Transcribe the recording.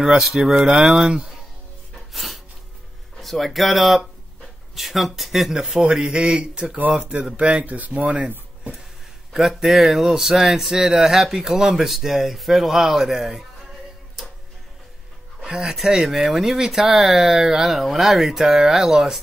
Rusty, Rhode Island. So I got up, jumped in the 48, took off to the bank this morning. Got there and a little sign said, Happy Columbus Day, federal holiday. I tell you, man, when you retire, I don't know, when I retire, I lost